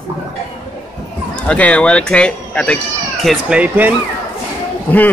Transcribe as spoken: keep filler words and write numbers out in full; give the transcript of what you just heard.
Okay, and we're at the, at the kids' playpen.